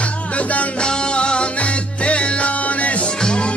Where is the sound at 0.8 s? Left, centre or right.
Left.